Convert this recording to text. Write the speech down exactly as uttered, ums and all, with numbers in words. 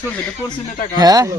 হ্যাঁ।